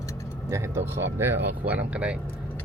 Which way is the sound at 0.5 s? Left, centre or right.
Right.